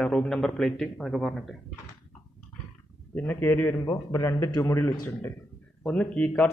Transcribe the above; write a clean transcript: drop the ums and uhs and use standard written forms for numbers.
Room number plate അതൊക്കെ പറഞ്ഞിട്ട്. പിന്നെ കയറി വരുമ്പോൾ ഇവിടെ രണ്ട് ട്യൂബ് വെച്ചിട്ടുണ്ട്. ഒന്ന് കീ കാർഡ്.